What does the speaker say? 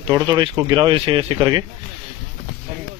थोड़ा थोड़ा इसको गिराओ ऐसे ऐसे करके।